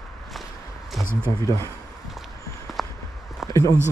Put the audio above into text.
Da sind wir wieder in unserem.